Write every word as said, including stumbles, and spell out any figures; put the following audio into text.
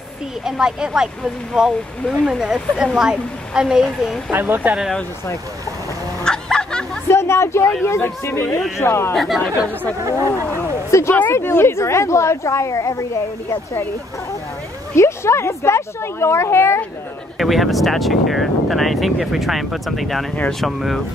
See, and like it like was voluminous and like amazing. I looked at it, I was just like, So now Jared uses like Jimmy Neutron. Like I was just like, whoa. So Jared uses a blow dryer every day when he gets ready. Yeah. You should, especially your hair. We have a statue here, and I think if we try and put something down in here, she'll move.